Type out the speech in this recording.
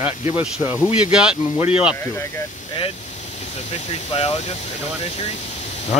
Give us who you got and what are you up to? I got Ed. He's a fisheries biologist at Fisheries. All